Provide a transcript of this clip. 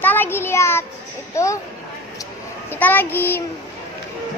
Kita lagi lihat itu, kita lagi.